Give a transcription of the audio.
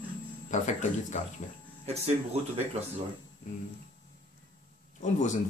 Perfekter geht's gar nicht mehr. Hättest du den Boruto weglassen sollen. Und wo sind